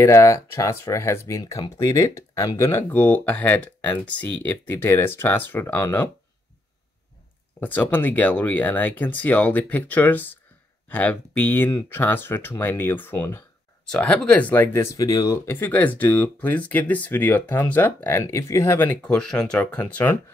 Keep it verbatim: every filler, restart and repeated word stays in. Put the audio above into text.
Data transfer has been completed. I'm gonna go ahead and see if the data is transferred or not. Let's open the gallery and I can see all the pictures have been transferred to my new phone. So I hope you guys like this video. If you guys do, please give this video a thumbs up, and if you have any questions or concern,